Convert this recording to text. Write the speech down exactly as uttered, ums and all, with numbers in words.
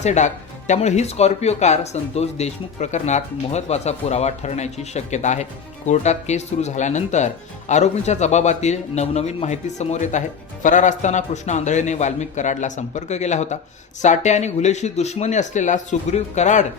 डाग. त्यामुळे ही Scorpio car Santosh Deshmukh प्रकरणात महत्त्वाचा पुरावा ठरण्याची शक्यता आहे. कोर्टात केस सुरू झाल्यानंतर आरोपींच्या जबाबातील नवनवीन माहिती समोर येत आहे. फरार असताना कृष्णा आंधळेने वाल्मिक कराडला संपर्क केला होता. साठे आणि घुलेशी दुश्मनी असलेला सुग्रीव कराड.